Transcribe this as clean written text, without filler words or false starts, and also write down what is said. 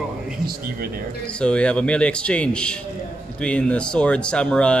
Just leave her there. So we have a melee exchange between the Sword Samurai.